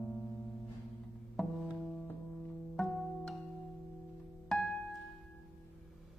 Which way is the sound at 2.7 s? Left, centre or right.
Centre.